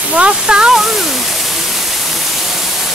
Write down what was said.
Wow, fountain.